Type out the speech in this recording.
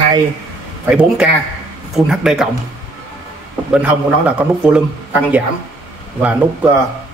2,4K Full HD cộng. Bên hông của nó là có nút volume tăng giảm và nút.